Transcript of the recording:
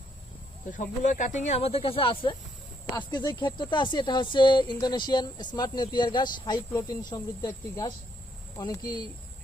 তো সবগুলো কাটিংয়ে আমাদের কাছে আছে। আজকে যে ক্ষেত্রতে আছি এটা হচ্ছে ইন্দোনেশিয়ান স্মার্ট নেপিয়ার ঘাস, হাই প্রোটিন সমৃদ্ধ একটি ঘাস। অনেকেই